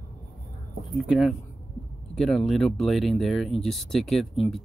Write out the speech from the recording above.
You get a little blade in there and you stick it in.